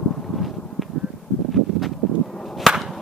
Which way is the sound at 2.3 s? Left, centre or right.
Centre.